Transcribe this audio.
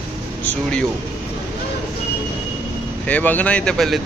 झुडिओ. हे बघ ना इथे पहिले.